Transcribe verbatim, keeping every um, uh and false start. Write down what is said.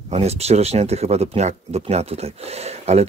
On jest przyrośnięty chyba do pnia, do pnia tutaj. Ale